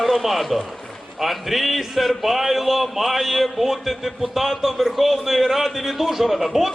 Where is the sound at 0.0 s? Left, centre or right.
Centre.